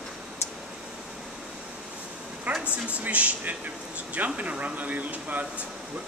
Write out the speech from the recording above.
The current seems to be jumping around a little, but